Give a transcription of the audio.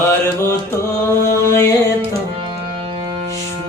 মতো এত।